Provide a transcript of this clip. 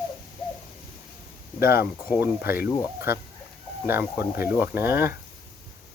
ด้ามโคนไผ่ลวกครับ ด้ามโคนไผ่ลวกนะ